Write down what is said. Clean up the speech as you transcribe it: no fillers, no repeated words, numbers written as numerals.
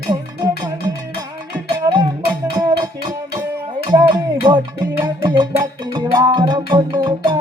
கொண்டு மல்லி வாங்கி தரம் பொண்ணு ரத்தினமே. கைதடி பொட்டி வண்டியும் கட்டி வாரம் பொண்ணு.